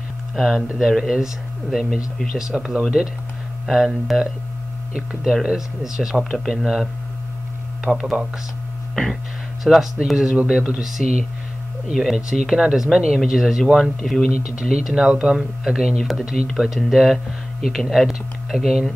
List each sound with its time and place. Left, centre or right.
0.7 s speech: centre
9.6 s speech: centre
10.3 s speech: centre
10.8 s speech: centre
13.7 s speech: centre
14.6 s speech: centre